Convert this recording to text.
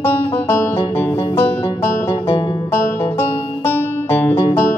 (no speech)